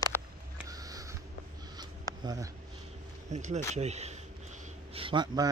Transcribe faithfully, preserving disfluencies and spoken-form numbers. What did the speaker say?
There. It's literally slap bang.